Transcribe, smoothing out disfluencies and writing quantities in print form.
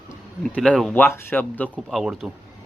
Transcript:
आणि तिला वाह शब्द खूप आवडतो.